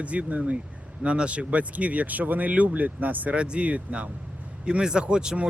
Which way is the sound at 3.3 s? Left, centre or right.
Right.